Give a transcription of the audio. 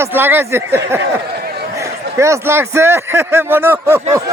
লাগাইছে, পেঁয়াজ লাগছে মনু।